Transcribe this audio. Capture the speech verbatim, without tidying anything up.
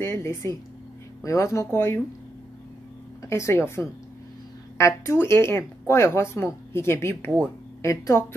Say, listen, when your husband call you, answer your phone. At two A M, call your husband. He can be bored and talk to.